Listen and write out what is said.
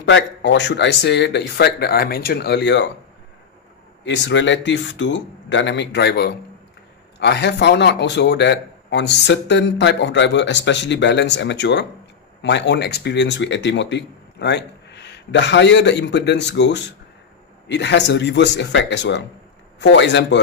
Impact, or should I say the effect that I mentioned earlier, is relative to dynamic driver. I have found out also that on certain type of driver, especially balanced armature, my own experience with Etymotic, right? The higher the impedance goes, it has a reverse effect as well. For example,